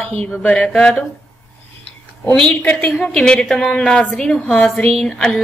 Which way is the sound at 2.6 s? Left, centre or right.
Left.